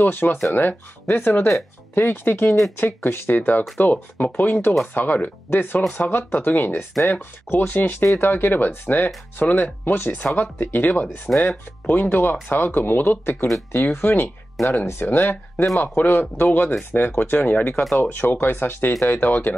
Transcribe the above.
動しますよね。ですので、定期的にね、チェックしていただくと、ポイントが下がる。で、その下がった時にですね、更新していただければですね、そのね、もし下がっていればですね、ポイントが差額戻ってくるっていう風になるんですよね。で、これを動画でですね、こちらのやり方を紹介させていただいたわけな